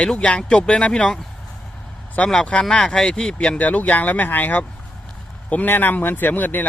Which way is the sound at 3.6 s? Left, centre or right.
Left.